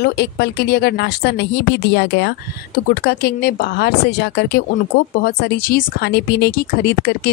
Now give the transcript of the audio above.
एक पल के लिए अगर नाश्ता नहीं भी दिया गया तो गुटखा किंग ने बाहर से जा कर के उनको बहुत सारी चीज़ खाने पीने की खरीद करके।